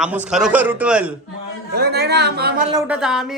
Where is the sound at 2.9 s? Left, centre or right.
Centre.